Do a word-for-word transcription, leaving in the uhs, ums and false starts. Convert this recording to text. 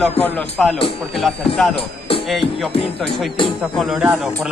Con los palos, porque lo he acertado. Ey, yo pinto y soy pinto colorado. Por